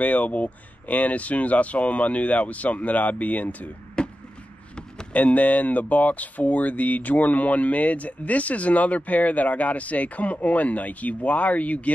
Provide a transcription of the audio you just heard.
Available, and as soon as I saw them, I knew that was something that I'd be into. And then the box for the Jordan 1 mids. This is another pair that I gotta say, come on, Nike, why are you giving